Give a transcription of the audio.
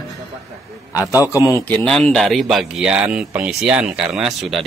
Atau kemungkinan dari bagian pengisian karena sudah.